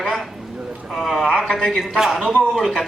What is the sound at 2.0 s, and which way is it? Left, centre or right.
Speech, centre.